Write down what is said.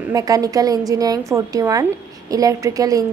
Mechanical engineering 41, electrical.